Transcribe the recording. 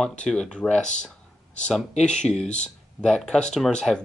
Want to address some issues that customers have